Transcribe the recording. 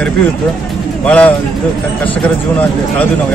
Curfew ಇತ್ತು, ಭಾಳ ಇದು ಕಷ್ಟಕರ ಜೀವನ ಅಲ್ಲಿ ಕಳೆದ್ವಿ ನಾವು.